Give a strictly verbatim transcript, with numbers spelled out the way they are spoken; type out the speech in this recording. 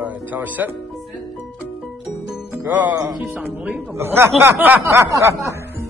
All right, tell her sit. Sit. Go. She's unbelievable.